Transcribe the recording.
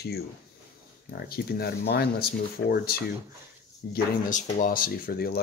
All right, keeping that in mind, let's move forward to getting this velocity for the